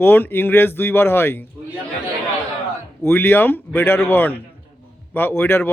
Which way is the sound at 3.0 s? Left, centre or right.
Left.